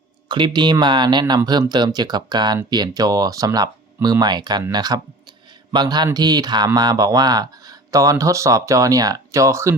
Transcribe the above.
คลิปนี้มาแนะนำเพิ่มเติมเกี่ยวกับการเปลี่ยนจอสำหรับมือใหม่กันนะครับ บางท่านที่ถามมาบอกว่า ตอนทดสอบจอเนี่ยจอขึ้น